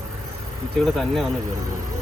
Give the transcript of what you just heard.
ഈച്ചകൾ തന്നെ വന്ന് കയറി.